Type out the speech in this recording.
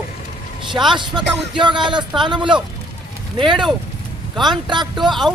శాశ్వత ఉద్యోగాల స్థానంలో నేడు కాంట్రాక్టు.